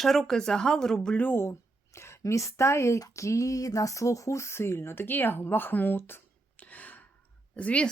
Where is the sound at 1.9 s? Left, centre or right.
Left.